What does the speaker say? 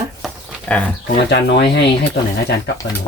ของอาจารย์น้อยให้ตัวไหนนะอาจารย์กับตัวไหน